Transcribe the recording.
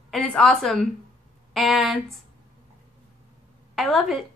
And it's awesome. And I love it.